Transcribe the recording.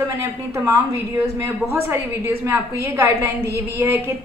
तो मैंने अपनी तमाम वीडियोस में, बहुत सारी वीडियोस में आपको ये गाइडलाइन दी हुई है कि।